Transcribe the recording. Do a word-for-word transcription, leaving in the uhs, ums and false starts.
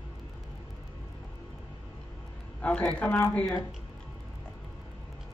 Okay, come out here.